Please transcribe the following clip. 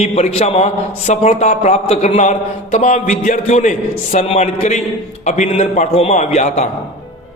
પરીક્ષામાં સફળતા પ્રાપ્ત કરનાર તમામ વિદ્યાર્થીઓને સન્માનિત કરી અભિનંદન પાઠવવામાં આવ્યા હતા.